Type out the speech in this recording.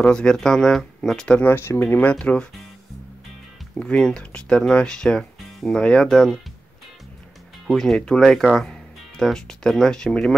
Rozwiertane na 14 mm, gwint 14 na 1, później tulejka też 14 mm.